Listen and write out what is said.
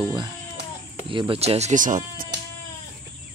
हुआ है। ये बच्चा इसके साथ।